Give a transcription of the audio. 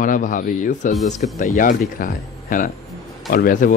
हमारा भाभी सज धज के तैयार दिख रहा है, है ना। और वैसे।